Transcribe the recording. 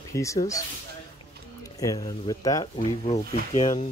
Pieces. And with that, we will begin.